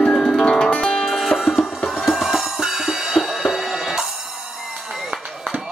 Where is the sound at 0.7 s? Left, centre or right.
Left.